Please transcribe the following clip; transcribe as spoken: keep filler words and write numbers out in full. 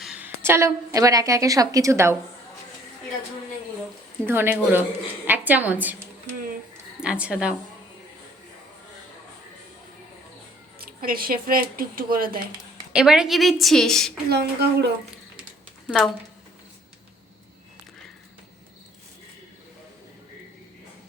চলো এবার একে একে সব কিছু দাও। এটা ধনে গুঁড়ো। ধনে গুঁড়ো এক চামচ। হুম। আচ্ছা দাও। আরে শেফরা একটু একটু করে দেয়। এবারে কি দিচ্ছিস? লঙ্কা গুঁড়ো। দাও।